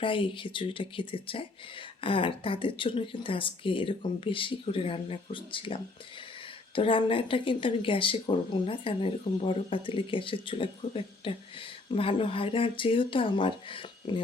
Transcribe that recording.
প্রায় এই খিচুড়িটা খেতে চায়। আর তাদের জন্য কিন্তু আজকে এরকম বেশি করে রান্না করছিলাম। তো রান্নাটা কিন্তু আমি গ্যাসে করব না, কেন এরকম বড় পাতিলে গ্যাসের চুলা খুব একটা ভালো হয় না। আর যেহেতু আমার